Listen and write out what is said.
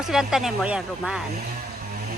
Silang tanim mo, yan, Roman.